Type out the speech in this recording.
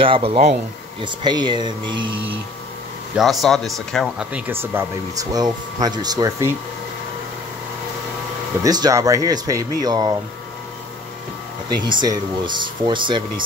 Job alone is paying me, y'all saw this account, I think it's about maybe 1,200 square feet. But this job right here is paying me, I think he said it was 470.